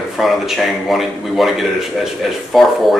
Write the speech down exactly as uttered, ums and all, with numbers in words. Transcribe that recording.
In front of the chain. We want to, we want to get it as, as, as far forward.